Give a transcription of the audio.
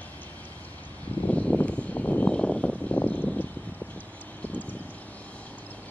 (no speech)